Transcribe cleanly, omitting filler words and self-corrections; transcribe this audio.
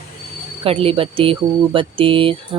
ಕಡ್ಲಿ ಬತ್ತಿ, ಹೂವು ಬತ್ತಿ.